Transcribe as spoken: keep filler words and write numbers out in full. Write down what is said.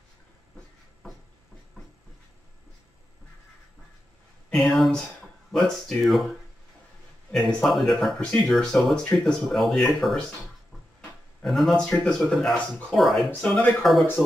And let's do a slightly different procedure. So let's treat this with L D A first, and then let's treat this with an acid chloride. So another carboxylic